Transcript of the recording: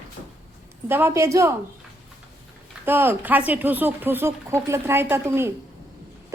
दवा पेजो. तर खासी ठुसूक ठुसूक खोकलत राहता तुम्ही.